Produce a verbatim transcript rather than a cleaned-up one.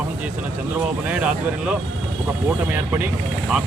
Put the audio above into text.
చేసిన చంద్రబాబు నాయుడు ఆధ్వర్యంలో ఒక కూటమి ఏర్పడి ఆ.